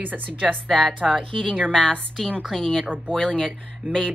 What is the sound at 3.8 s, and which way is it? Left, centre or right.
Speech, right.